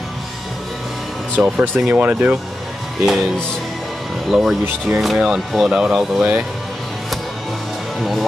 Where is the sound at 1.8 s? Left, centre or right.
Right.